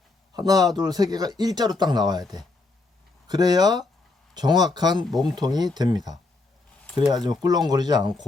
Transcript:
하나, 둘, 세 개가 일자로 딱 나와야 돼. 그래야 정확한 몸통이 됩니다. 그래야 좀 꿀렁거리지 않고.